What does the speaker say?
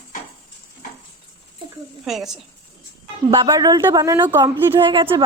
হয়ে গেছে। বাবার রোলটা বানানো কমপ্লিট হয়ে গেছে।